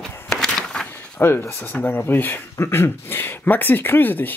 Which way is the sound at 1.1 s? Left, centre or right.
Left.